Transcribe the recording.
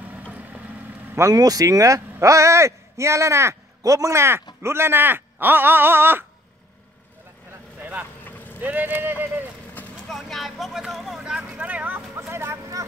ว่างูสิงเหรอ เฮ้ย เฮ้ย เหี่ยแล้วนะ กบมึงนะ หลุดแล้วนะ อ๋อ อ๋อ อ๋อ อ๋อ ใส่ละ เดี๋ยว เดี๋ยว เดี๋ยว เดี๋ยว เอาใหญ่ปกไว้ตัว เอาดาบนี่ก็ได้เหรอ เอาใส่ดาบนี่นะ